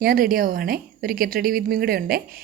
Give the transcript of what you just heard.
ഞാൻ റെഡി ആവുകയാണേ. ഒരു get ready with me കൂടെ ഉണ്ട്.